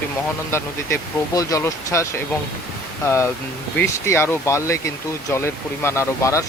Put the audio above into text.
মহানন্দা নদীতে প্রবল জলোচ্ছ্বাস এবং বৃষ্টি আরও বাড়লে কিন্তু জলের পরিমাণ আরও বাড়ার।